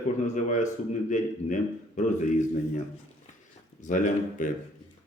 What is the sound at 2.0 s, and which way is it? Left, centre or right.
Speech, left.